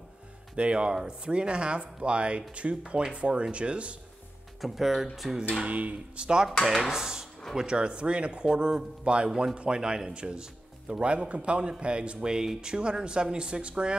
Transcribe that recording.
They are 3.5 by 2.4 inches compared to the stock pegs, which are 3.25 by 1.9 inches. The Rival component pegs weigh 276 grams.